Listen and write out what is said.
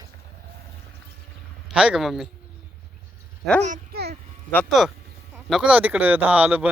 हाय का मम्मी? हा, जातो. नको जाऊ तिकडं, 10 आलं.